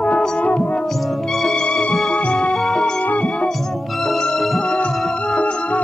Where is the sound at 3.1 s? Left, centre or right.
Left.